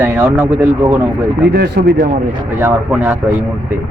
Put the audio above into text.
জানি না, ওর নাম কইতে তখন আমি কই। হৃদয়ের ছবি দে আমারে। ওই যে আমার ফোনে আছে এই মুহূর্তে।